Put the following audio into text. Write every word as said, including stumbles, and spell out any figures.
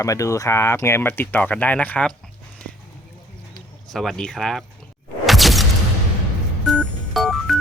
มาดูครับไงมาติดต่อกันได้นะครับ สวัสดีครับ